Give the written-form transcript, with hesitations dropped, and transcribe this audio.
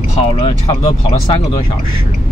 差不多跑了3个多小时。